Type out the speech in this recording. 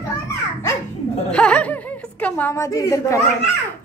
इसका मामा जी इधर खड़ा है।